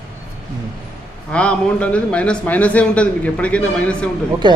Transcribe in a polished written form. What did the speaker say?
ఆ అమౌంట్ అనేది మైనస్ మైనసే ఉంటుంది, మీకు ఎప్పటికైనా మైనసే ఉంటుంది. ఓకే.